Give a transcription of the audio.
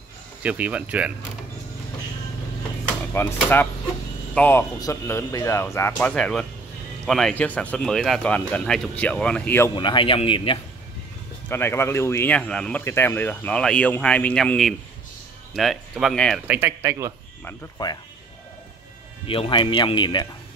Chưa phí vận chuyển. Con sáp to công suất lớn bây giờ giá quá rẻ luôn. Con này trước sản xuất mới ra toàn gần 20 triệu. Con này ion của nó 25.000 nhá. Con này các bác lưu ý nhá, là nó mất cái tem đấy rồi, nó là ion 25.000. Đấy, các bác nghe tách tách tách luôn, bán rất khỏe. Ion 25.000 đấy.